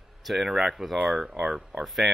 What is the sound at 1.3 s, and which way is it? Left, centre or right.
Speech, centre.